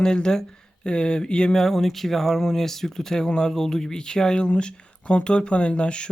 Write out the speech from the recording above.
Panelde EMUI 12 ve HarmonyOS yüklü telefonlarda olduğu gibi ikiye ayrılmış. Kontrol panelinden.